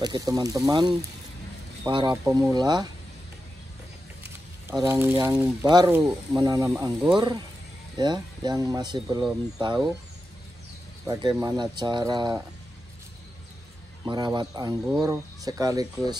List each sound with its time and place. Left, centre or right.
0.0 s speech: centre
4.6 s speech: centre
6.7 s speech: centre
7.2 s speech: centre
11.4 s speech: centre
14.0 s speech: centre